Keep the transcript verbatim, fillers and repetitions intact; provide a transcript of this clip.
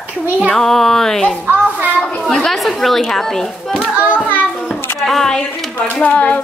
Nine. You guys look really happy. We're all having one. I love.